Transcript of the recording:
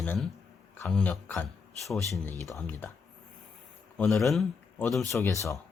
강력한 수호신이기도 합니다. 오늘은 어둠 속에서